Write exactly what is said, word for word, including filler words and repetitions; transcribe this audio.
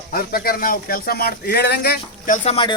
ಅದ್ರ ಪ್ರಕಾರ ನಾವು ಕೆಲಸ ಮಾಡ್ ಹೇಳ್ದಂಗೆ ಕೆಲಸ ಮಾಡಿ.